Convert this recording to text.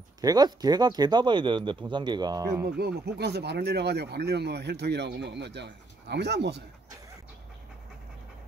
개가 개 잡아야 되는데, 풍산개가. 그 뭐 북한에서 바로 내려가지고 바로 내려 뭐 헬통이라고 아무 잘 못 써요.